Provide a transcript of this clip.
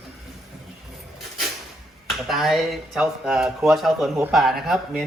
สไตล์ชาวครัวชาวสวนหัวป่านะครับเม